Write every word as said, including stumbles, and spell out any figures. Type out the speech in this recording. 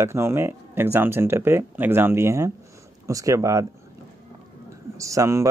लखनऊ में exam centre पे exam दिए हैं। उसके बाद संबल।